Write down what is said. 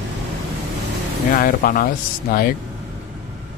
Ini air panas naik.